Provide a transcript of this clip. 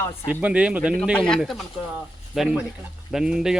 ఇబ్బంది ఏం లేదు, దండిగా మంది. మనకు దండిగా.